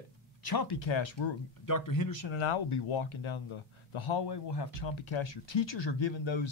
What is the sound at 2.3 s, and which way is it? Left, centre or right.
Speech, left.